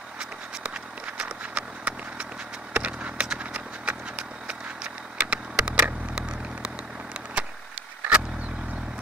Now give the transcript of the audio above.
(no speech)